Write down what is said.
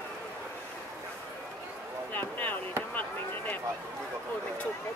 Làm nào để cho mặt mình nó đẹp. Thôi mình chụp.